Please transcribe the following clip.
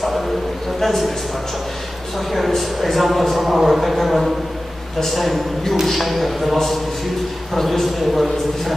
The density structure. So here is example from our paper when the same U-shaped velocity field produced with different